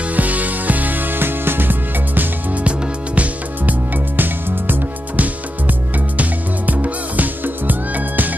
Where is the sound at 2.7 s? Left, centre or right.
Right.